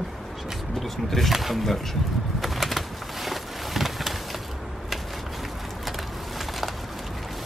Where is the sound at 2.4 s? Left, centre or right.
Centre.